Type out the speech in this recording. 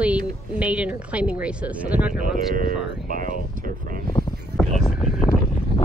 Maiden or claiming races, so they're not going to run super far. Mile turf run.